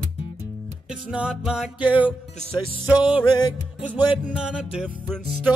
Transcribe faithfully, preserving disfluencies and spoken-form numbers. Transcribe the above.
It's not like you to say sorry. Was waiting on a different story.